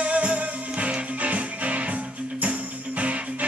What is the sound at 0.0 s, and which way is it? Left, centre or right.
Music, right.